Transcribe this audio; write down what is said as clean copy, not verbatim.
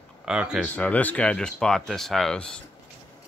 Okay, so this guy just bought this house.